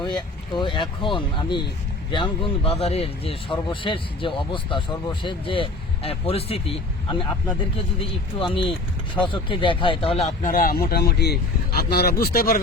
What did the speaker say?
তো এখন আমি দেওয়ানগঞ্জ বাজারের যে সর্বশেষ যে অবস্থা, সর্বশেষ যে পরিস্থিতি, আমি আপনাদেরকে যদি একটু আমি স্বচক্ষে দেখাই তাহলে আপনারা মোটামুটি আপনারা বুঝতে পারবেন।